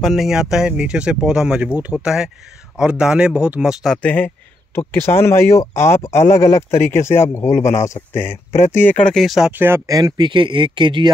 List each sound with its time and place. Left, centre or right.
0.0 s speech: centre
4.0 s speech: left
4.7 s speech: left
9.0 s speech: centre
9.5 s speech: right
9.8 s speech: right
10.2 s speech: right